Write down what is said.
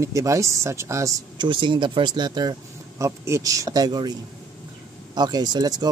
Device, such as choosing the first letter of each category. Okay, so let's go.